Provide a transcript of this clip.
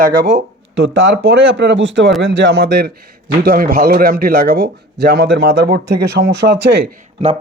লাগাবো। তো তারপরে আপনারা বুঝতে পারবেন যে আমাদের, যেহেতু আমি ভালো র্যামটি লাগাবো, যে আমাদের মাদারবোর্ড থেকে সমস্যা আছে না।